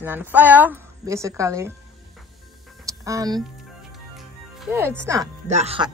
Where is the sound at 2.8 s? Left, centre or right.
Centre.